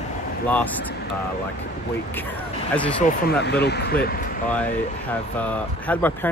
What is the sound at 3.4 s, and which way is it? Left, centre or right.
Speech, left.